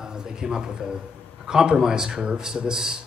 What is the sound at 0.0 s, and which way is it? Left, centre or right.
A man's voice, centre.